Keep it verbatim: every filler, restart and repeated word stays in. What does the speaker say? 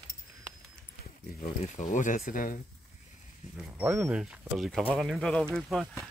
Wie vom Infrarot hast du da? Weiß ich nicht. Also die Kamera nimmt das auf jeden Fall.